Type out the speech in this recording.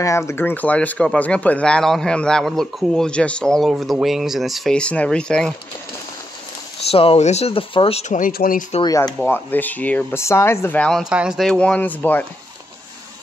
I have the green kaleidoscope. I was going to put that on him. That would look cool just all over the wings and his face and everything. So this is the first 2023 I bought this year, besides the Valentine's Day ones, but